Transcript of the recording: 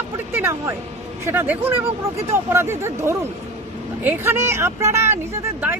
পুনরাবৃত্তি না হয় সেটা দেখুন এবং প্রকৃত অপরাধীদের ধরুন। এখানে আপনারা নিজেদের দায়িত্ব।